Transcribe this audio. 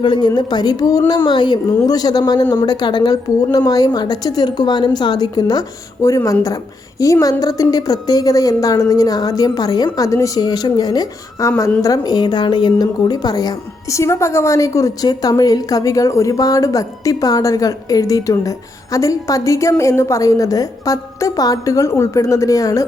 നിന്ന് പരിപൂർണമായും 100% നമ്മുടെ കടങ്ങൾ പൂർണ്ണമായും അടച്ചു തീർക്കുവാനും സാധിക്കുന്ന ഒരു മന്ത്രം. ഈ മന്ത്രത്തിന്റെ പ്രത്യേകത എന്താണെന്ന് ഞാൻ ആദ്യം പറയാം. അതിനുശേഷം ഞാൻ ആ മന്ത്രം ഏതാണ് എന്നും കൂടി പറയാം. ശിവഭഗവാനെക്കുറിച്ച് തമിഴിൽ കവികൾ ഒരുപാട് ഭക്തിപ്പാടലുകൾ എഴുതിയിട്ടുണ്ട്. അതിൽ പതികം എന്ന് പറയുന്നത് 10 പാട്ടുകൾ ഉൾപ്പെടുന്നതിനെയാണ്.